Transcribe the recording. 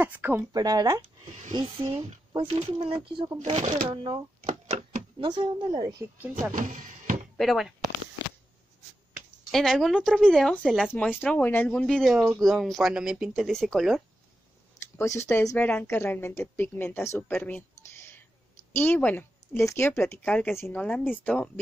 Las comprara. Y sí, pues sí, sí me la quiso comprar, pero no. No sé dónde la dejé, quién sabe. Pero bueno, en algún otro video se las muestro, o en algún video cuando me pinte de ese color, pues ustedes verán que realmente pigmenta súper bien. Y bueno, les quiero platicar que si no la han visto,